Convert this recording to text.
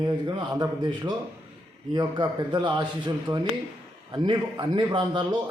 నియోజకవర్గం ఆంధ్రప్రదేశ్లో ఈ యొక్క పెద్దల ఆశీస్సులతోని అన్ని ప్రాంతాల్లో.